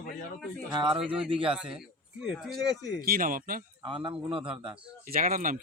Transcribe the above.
হ্যাঁ, আর ওই যে ওইদিকে আছে। কি নাম আপনার? আমার নাম গুণধর দাস। এই জায়গাটার নাম?